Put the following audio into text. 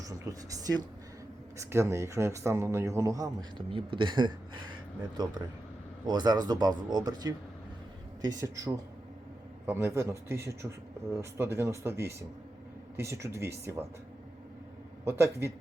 Тут стіл скляний, якщо я стану на нього ногами, то мені буде недобре. О, зараз додав обертів. 1000, вам не видно, 1198, 1200 Вт. Отак від.